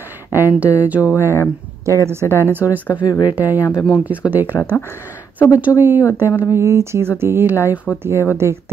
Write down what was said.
And जो है क्या कहते हैं डायनासोर इसका फेवरेट है, यहाँ पे मंकीज़ को देख रहा था। सो बच्चों का यही होता है, मतलब यही चीज़ होती है, यही लाइफ होती है, वो देखते।